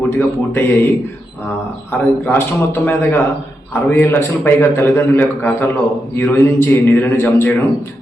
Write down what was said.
పూర్తిగా పూర్తయ్యాయి. రాష్ట్రం మొత్తం మీదుగా 67 లక్షల పైగా తల్లిదండ్రుల యొక్క ఖాతాల్లో ఈ రోజు నుంచి నిధులను జమ చేయడం.